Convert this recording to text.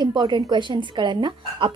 Important ಕ್ವೆಶನ್ಸ್ಗಳನ್ನು.